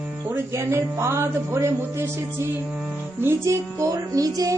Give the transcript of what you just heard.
ওর জ্ঞানের পাত ভরে মুতে এসেছি। নিজে।